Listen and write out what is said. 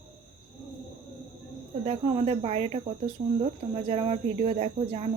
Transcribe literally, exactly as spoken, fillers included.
তো দেখো আমাদের বাইরেটা কত সুন্দর, তোমরা যারা আমার ভিডিও দেখো জানো।